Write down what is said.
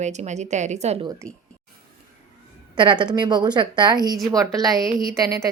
माझी तयारी चालू होती. तर आता तुम्ही बघू शकता, ही जी बॉटल आहे ही त्याने.